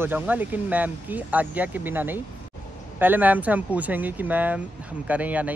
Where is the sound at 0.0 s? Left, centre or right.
Centre.